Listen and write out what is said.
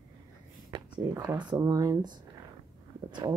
See across the lines. That's all.